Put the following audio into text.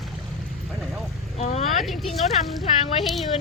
ไปไหนแล้ว อ๋อ จริงๆเขาทำทางไว้ให้ยืน